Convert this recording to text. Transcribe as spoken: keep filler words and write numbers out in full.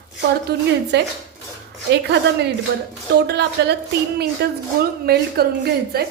परतून घ्यायचं आहे एखादा मिनिटभर. टोटल आपल्याला तीन मिनटंच गूळ मेल्ट करून घ्यायचं आहे.